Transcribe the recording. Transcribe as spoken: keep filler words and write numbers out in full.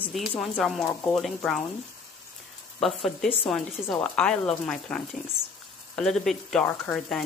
These ones are more golden brown, but for this one, this is how I love my plantings. A little bit darker than